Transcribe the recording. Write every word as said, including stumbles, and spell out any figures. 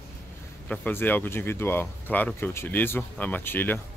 Para fazer algo de individual. Claro que eu utilizo a matilha.